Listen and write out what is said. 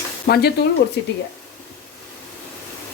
மஞ்சத்தூள் ஒரு சிட்டிகை.